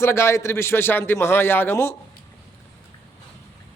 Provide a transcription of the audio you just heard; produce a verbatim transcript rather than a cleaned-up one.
గాయత్రి విశ్వశాంతి మహాయాగము.